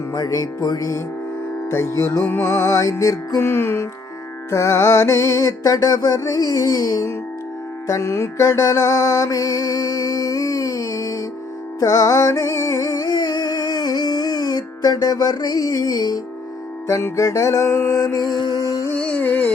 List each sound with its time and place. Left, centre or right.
0.1 s music: left
1.7 s music: left
2.2 s music: left
2.5 s music: left
3.4 s music: left
4.5 s music: left
7.9 s music: left
16.8 s music: left
17.7 s music: left
17.9 s music: left
18.9 s music: left